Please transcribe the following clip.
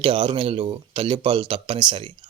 6 నెలలు తల్లిపాలు తప్పనిసరి.